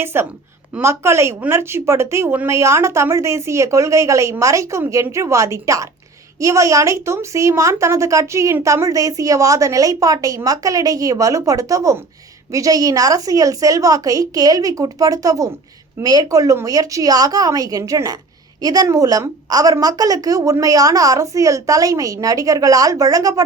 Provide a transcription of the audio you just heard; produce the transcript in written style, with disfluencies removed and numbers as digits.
தேசம் மக்களை உணர்ச்சிப்படுத்தி உண்மையான தமிழ் தேசிய கொள்கைகளை மறைக்கும் என்று வாதிட்டார். இவை அனைத்தும் சீமான் தனது கட்சியின் தமிழ் தேசியவாத நிலைப்பாட்டை மக்களிடையே வலுப்படுத்தவும், விஜயின் அரசியல் செல்வாக்கை கேள்விக்குட்படுத்தவும் மேற்கொள்ளும் முயற்சியாக அமைகின்றன. இதன் மூலம் அவர் மக்களுக்கு உண்மையான அரசியல் தலைமை நடிகர்களால் வழங்கப்பட